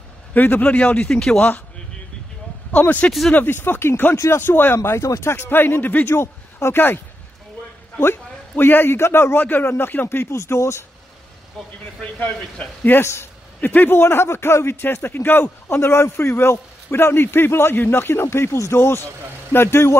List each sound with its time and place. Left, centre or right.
0.3 s a man's voice: left
2.7 s a man's voice: centre
3.1 s speech: centre
3.3 s a man's voice: left
4.7 s a man's voice: left
8.0 s a man's voice: left
11.6 s speech: centre
12.2 s a man's voice: left